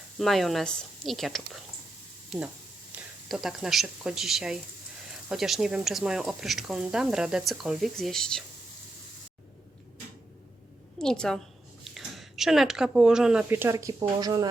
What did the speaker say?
Majonez i ketchup. No, to tak na szybko dzisiaj. Chociaż nie wiem, czy z moją opryszczką dam radę cokolwiek zjeść. I co? Szyneczka położona, pieczarki położone.